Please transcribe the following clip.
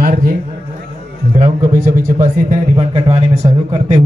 जी ground के बीचों बीच उपस्थित हैं, रिबन कटवाने में सहयोग करते हुए।